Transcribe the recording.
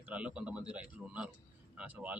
ఎకరాల్లో కొంతమంది రైతులు ఉన్నారు. సో వాళ్ళు.